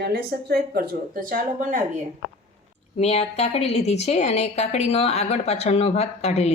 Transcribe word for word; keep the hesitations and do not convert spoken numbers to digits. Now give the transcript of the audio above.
ચેનલને સબસ્ક્રાઈબ કરજો. તો ચાલો બનાવીએ. મેં આ કાકડી લીધી છે અને કાકડીનો આગળ પાછળનો ભાગ કાઢી લીધો.